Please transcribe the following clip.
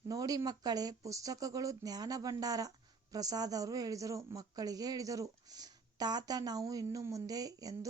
ನೋಡಿ ಮಕ್ಕಳೇ, ಪುಸ್ತಕಗಳು ಜ್ಞಾನ ಭಂಡಾರ, ಪ್ರಸಾದ್ ಅವರು ಹೇಳಿದರು. ಮಕ್ಕಳಿಗೆ ಹೇಳಿದರು. ತಾತ, ನಾವು ಇನ್ನು ಮುಂದೆ ಎಂದೂ.